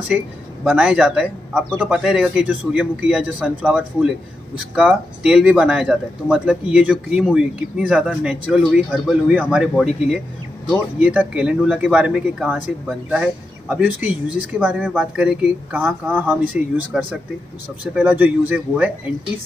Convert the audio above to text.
से बनाया जाता है। आपको तो पता ही रहेगा कि जो सूर्यमुखी या जो सनफ्लावर फूल है उसका तेल भी बनाया जाता है। तो मतलब कि ये जो क्रीम हुई कितनी ज़्यादा नेचुरल हुई, हर्बल हुई हमारे बॉडी के लिए। तो ये था कैलेंडुला के बारे में कि कहाँ से बनता है। अभी उसके यूजेस के बारे में बात करें कि कहाँ कहाँ हम इसे यूज़ कर सकते हैं, तो सबसे पहला जो यूज़ है वो है एंटी।